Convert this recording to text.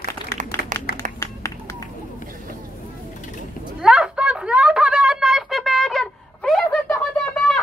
Lasst uns lauter werden als die Medien! Wir sind doch in der Mehrheit!